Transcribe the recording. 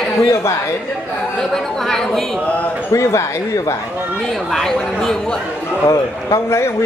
Huy ở vải. Lớp ấy nó có hai thằng Huy. Huy ở vải, Huy ở vải. Huy ở vải, còn thằng Huy ở muộn. Ờ, không lấy thằng Huy.